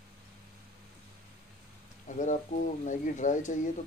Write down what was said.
अगर आपको Maggi dry चाहिए तो।